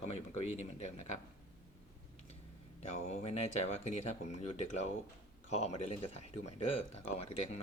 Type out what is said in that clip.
ก็มาอยู่บนเก้าอี้นี่เหมือนเดิมนะครับ เดี๋ยวไม่แน่ใจว่าคืนนี้ถ้าผมอยู่ดึกแล้วเขาออกมาเดินเล่นจะถ่ายให้ดูไหมเด้อแต่เขาออกมาเดินเล่นข้างนอก